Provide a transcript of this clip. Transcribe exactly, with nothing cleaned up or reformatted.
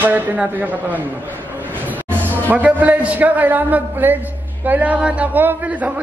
Payatin natin yung katawan mo. Mag-pledge ka, kailangan mag-pledge. Kailangan ako, bilis ako.